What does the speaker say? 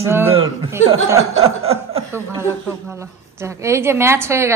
সুন্দর, খুব ভালো, খুব ভালো। যাক, এই যে ম্যাচ হয়ে গেল।